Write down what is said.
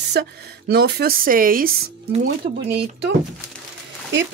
No fio 6, muito bonito. E